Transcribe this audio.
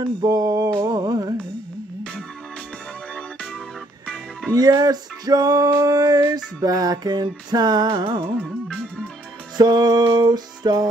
Boy. Yes, joy's back in town. So start.